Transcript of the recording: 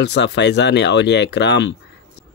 जलसा फैज़ान औलिया इकराम।